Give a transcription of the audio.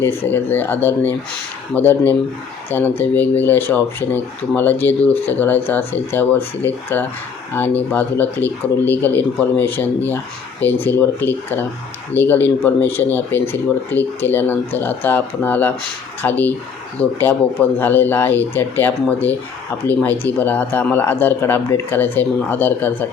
करायचं आहे. आधार name, mother name, त्यानंतर वेगवेगळे असे ऑप्शन आहेत. तुम्हाला जे दुरुस्त करायचं असेल त्यावर सिलेक्ट करा आणि बाजूला क्लिक करून लीगल इन्फॉर्मेशन या पेन्सिलवर क्लिक करा. लीगल इन्फॉर्मेशन या पेन्सिलवर क्लिक केल्यानंतर आता आपणाला खाली जो टॅब ओपन झालेला आहे, त्या टॅबमध्ये आपली माहिती भरा. आता आम्हाला आधार कार्ड अपडेट करायचं आहे, म्हणून आधार कार्डचा.